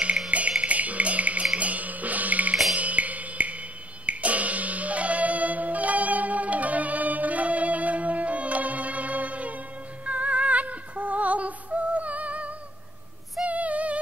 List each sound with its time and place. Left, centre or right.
0.3 s music: right
13.4 s female singing: right